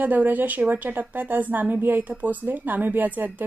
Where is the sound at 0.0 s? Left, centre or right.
Right.